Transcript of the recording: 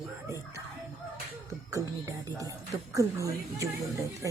Dayta. Tugkel ni Daddy di. Tugkel ni Joel dayta.